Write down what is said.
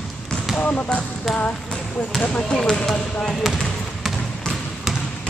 Oh, I'm about to die. My camera's about to die here.